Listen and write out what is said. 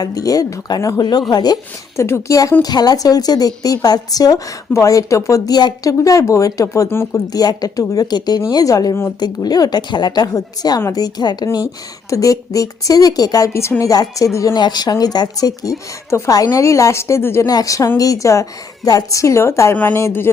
দিয়ে ঢোকানো হলো ঘরে। তো ঢুকিয়ে এখন খেলা চলছে, দেখতেই পাচ্ছ। বরের টোপর দিয়ে এক টুকরো আর বউয়ের টোপর মুকুট দিয়ে একটা টুকরো কেটে নিয়ে জলের মধ্যে গুলে ওটা খেলাটা হচ্ছে। আমাদের এই খেলাটা নেই। তো দেখছে যে কে কার পিছনে যাচ্ছে, দুজনে একসঙ্গে যাচ্ছে কি। তো ফাইনালি লাস্টে দুজনে একসঙ্গেই যাচ্ছিল, তার মানে দুজন।